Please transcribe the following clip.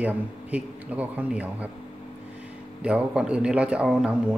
ยมพริกแล้วก็ข้าวเหนียวครับ เดี๋ยวก่อนอื่นนี้เราจะเอาหนังหมู